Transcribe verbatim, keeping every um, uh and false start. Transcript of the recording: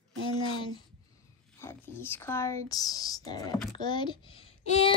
And then have these cards that are good. And